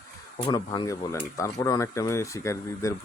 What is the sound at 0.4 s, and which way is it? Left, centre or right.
Speech, centre.